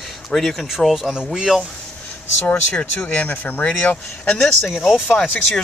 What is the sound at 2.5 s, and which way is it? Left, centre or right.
Speech, left.